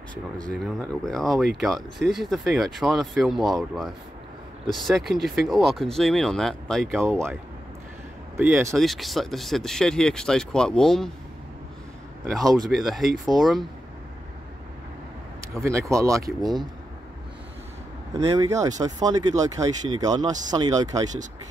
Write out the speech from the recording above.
See if I can zoom in on that little bit. Oh, we go. See, this is the thing about trying to film wildlife. The second you think, oh, I can zoom in on that, they go away. But yeah, so this, as I said, the shed here stays quite warm and it holds a bit of the heat for them. I think they quite like it warm. And there we go. So find a good location in your garden, nice sunny location. It's